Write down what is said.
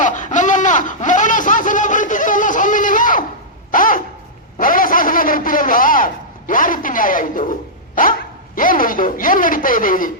ನಮ್ಮನ್ನ ಮರಣ ಶಾಸನ ಬರೀತಿದ್ದೀರಲ್ಲ ಸ್ವಾಮಿ ನೀವು, ಮರಣ ಶಾಸನ ಬರೀತೀರಲ್ವಾ? ಯಾವ ರೀತಿ ನ್ಯಾಯ ಇದು? ಏನು ಇದು? ಏನ್ ನಡೀತಾ ಇದೆ ಇಲ್ಲಿ?